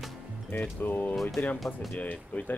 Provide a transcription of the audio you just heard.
イタリアンパセリ、イタ